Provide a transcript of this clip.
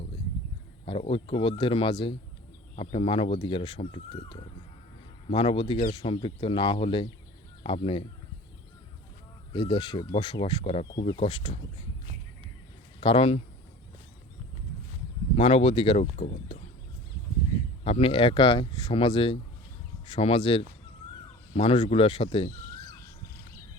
হবে। আর ঐক্যবদ্ধের মাঝে আপনি মানবাধিকারে সম্পৃক্ত হতে হবে। মানবাধিকারে সম্পৃক্ত না হলে আপনি এই দেশে বসবাস করা খুবই কষ্ট হবে। কারণ মানবাধিকার ঐক্যবদ্ধ। আপনি একা সমাজের মানুষগুলোর সাথে।